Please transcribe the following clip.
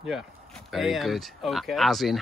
Yeah. Very good. Okay. As in